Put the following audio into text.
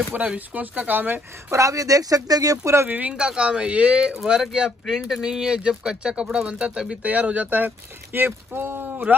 पूरा विस्कोस का काम है। और आप ये देख सकते हो कि ये पूरा वीविंग का काम है, ये वर्क या प्रिंट नहीं है। जब कच्चा कपड़ा बनता है तभी तैयार हो जाता है। ये पूरा।